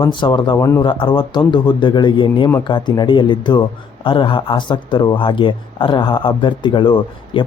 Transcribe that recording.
1161 ಹುದ್ದೆಗಳಿಗೆ ನೇಮಕಾತಿ ನಡೆಯಲಿದ್ದು, ಅರ್ಹ ಆಸಕ್ತರು ಹಾಗೆ ಅರ್ಹ ಅಭ್ಯರ್ಥಿಗಳು.